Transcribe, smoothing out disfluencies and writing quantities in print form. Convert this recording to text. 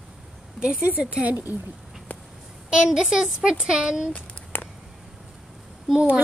This is a 10 Evie. And this is pretend Mulan.